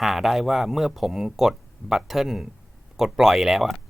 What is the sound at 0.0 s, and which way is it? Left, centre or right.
Speech, centre.